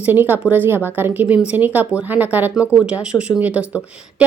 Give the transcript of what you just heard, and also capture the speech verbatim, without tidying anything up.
भीमसेनी कापूरच घ्यावा, कारण की भीमसेनी कापूर हा नकारात्मक ऊर्जा शोषून घेत असतो. त्या.